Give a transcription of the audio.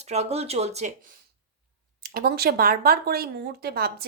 Struggle চলছে এবং সে বারবার করে এই মুহূর্তে ভাবছে।